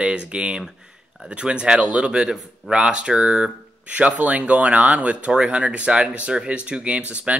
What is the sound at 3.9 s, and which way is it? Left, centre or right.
Speech, right.